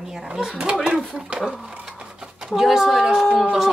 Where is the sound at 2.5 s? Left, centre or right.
Centre.